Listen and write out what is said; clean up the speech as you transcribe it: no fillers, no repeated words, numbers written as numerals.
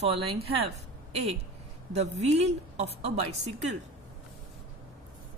Following have: A. The wheel of a bicycle.